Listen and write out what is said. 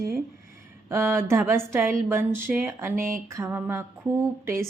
ધાબા સ્ટાઇલ બનશે અને ખાવામાં ખૂબ ટેસ્ટ.